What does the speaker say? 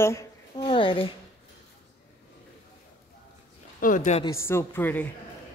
Alrighty. Oh, that is so pretty.